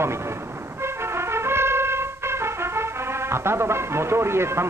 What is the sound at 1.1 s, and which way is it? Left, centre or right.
Brass instrument, right.